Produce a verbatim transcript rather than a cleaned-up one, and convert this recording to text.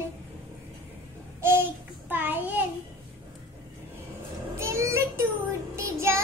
एक पायल, दिल टूट।